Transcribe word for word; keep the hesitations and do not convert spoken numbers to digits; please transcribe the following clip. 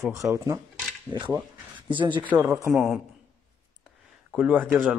خاوتنا الاخوة، les injecteurs رقموهم، كل واحد يرجع.